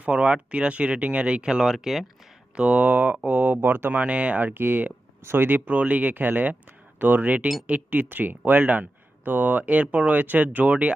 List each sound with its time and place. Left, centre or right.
0.0 s speech: right; by 2.0 s centre
2.5 s speech: right
2.8 s speech: right
3.6 s speech: right
3.9 s speech: right
5.2 s speech: right
5.5 s speech: right